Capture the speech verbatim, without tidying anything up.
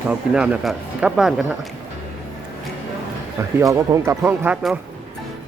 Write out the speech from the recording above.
เขากินน้ำแล้วก็กลับบ้านกันฮะ อ่ะพี่ออกก็คงกลับห้องพักเนาะ